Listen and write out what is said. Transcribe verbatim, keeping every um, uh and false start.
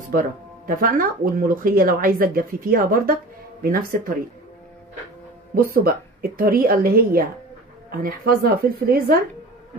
الكزبره، اتفقنا؟ والملوخيه لو عايزه تجففيها بردك بنفس الطريقة. بصوا بقى الطريقة اللي هي هنحفظها في الفريزر.